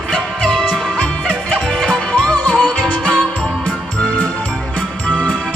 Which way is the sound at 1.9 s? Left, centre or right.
Left.